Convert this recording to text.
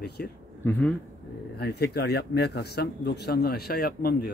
Bekir. Hı hı. Hani tekrar yapmaya kalksam 90'dan aşağı yapmam diyor.